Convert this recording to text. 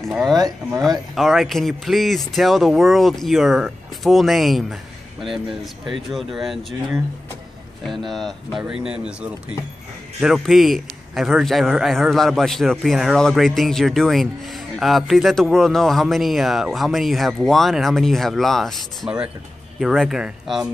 I'm all right. I'm all right. All right, can you please tell the world your full name? My name is Pedro Duran Jr., and my ring name is Little P. Little P. I heard a lot about you, Little P, and I heard all the great things you're doing. Please let the world know how many you have won and how many you have lost. My record. Your record.